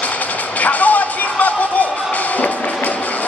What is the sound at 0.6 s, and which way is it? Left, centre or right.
Speech, left.